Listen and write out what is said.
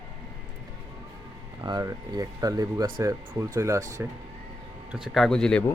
আর এই একটা লেবু গাছে ফুল চলে আসছে, এটা হচ্ছে কাগজি লেবু।